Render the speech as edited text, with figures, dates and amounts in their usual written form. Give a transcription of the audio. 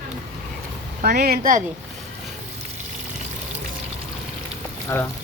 పన్నీర్ ఎంత అది? అదా.